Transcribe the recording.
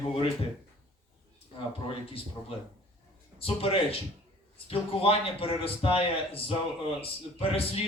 Говорити про якісь проблеми. Суперечки. Спілкування переростає за переслідування.